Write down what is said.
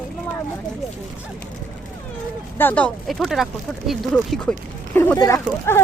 দাও দাও, এই ঠোঁটে রাখো, ঠোঁট এই ধরো, কি কই, এর মধ্যে রাখো।